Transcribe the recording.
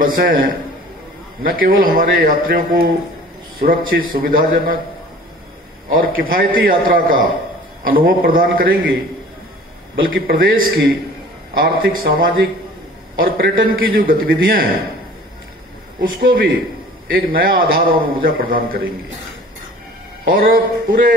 बसें न केवल हमारे यात्रियों को सुरक्षित, सुविधाजनक और किफायती यात्रा का अनुभव प्रदान करेंगी, बल्कि प्रदेश की आर्थिक, सामाजिक और पर्यटन की जो गतिविधियां हैं उसको भी एक नया आधार और ऊर्जा प्रदान करेंगी। और पूरे।